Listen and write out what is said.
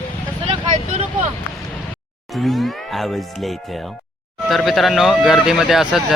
कसलं खायतो नको. 3 hours later. तर मित्रांनो, गर्दीमध्ये असंच.